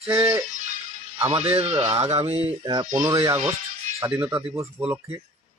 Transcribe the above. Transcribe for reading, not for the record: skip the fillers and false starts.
আমাদের আগামী 15ই আগস্ট স্বাধীনতা দিবস উপলক্ষে।